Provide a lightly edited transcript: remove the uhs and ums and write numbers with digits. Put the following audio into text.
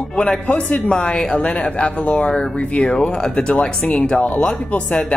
When I posted my Elena of Avalor review of the deluxe singing doll, a lot of people said